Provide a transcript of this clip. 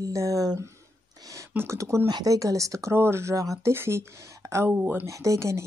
ممكن تكون محتاجة لاستقرار عاطفي، أو محتاجة إن.